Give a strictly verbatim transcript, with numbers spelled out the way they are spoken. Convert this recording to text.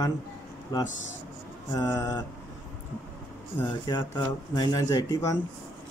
Plus क्या था, nine nine eighty one.